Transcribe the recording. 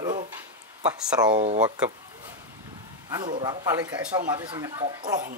Wah, srewegep. Anu lho, aku paling gak iso mati sing nyekokroh.